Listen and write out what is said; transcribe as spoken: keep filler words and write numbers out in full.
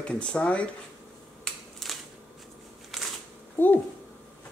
Inside. Ooh.